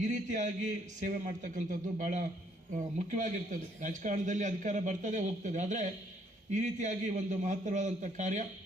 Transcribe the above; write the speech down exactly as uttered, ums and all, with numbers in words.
ಈ ರೀತಿಯಾಗಿ ಸೇವೆ ಮಾಡ್ತಕ್ಕಂಥದ್ದು ಭಾಳ ಆ, ಮುಖ್ಯವಾಗಿರ್ತದೆ. ರಾಜಕಾರಣದಲ್ಲಿ ಅಧಿಕಾರ ಬರ್ತದೆ, ಹೋಗ್ತದೆ. ಆದರೆ ಈ ರೀತಿಯಾಗಿ ಒಂದು ಮಹತ್ತರವಾದಂಥ ಕಾರ್ಯ.